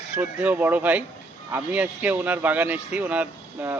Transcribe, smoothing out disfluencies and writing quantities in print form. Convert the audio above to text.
শ্রদ্ধেয় বড় ভাই। আমি আজকে ওনার বাগানে এসেছি। ওনার